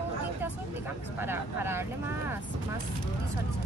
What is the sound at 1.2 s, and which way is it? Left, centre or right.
Speech, centre.